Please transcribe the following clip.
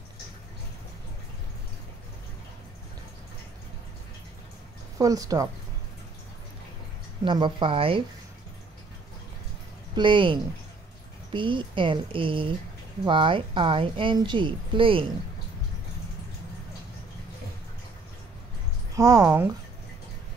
Full stop. Number 5. Playing. P-L-A-Y-I-N-G, playing. Hong.